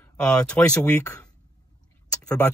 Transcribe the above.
Twice a week for about